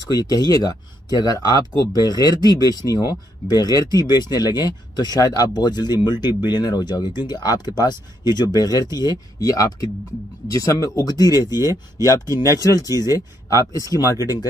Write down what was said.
को ये कहिएगा कि अगर आपको बेगैरती बेचनी हो, बेगैरती बेचने लगे तो शायद आप बहुत जल्दी मल्टी बिलियनर हो जाओगे, क्योंकि आपके पास ये जो बेगैरती है ये आपके जिस्म में उगती रहती है, ये आपकी नेचुरल चीज़ है, आप इसकी मार्केटिंग करें।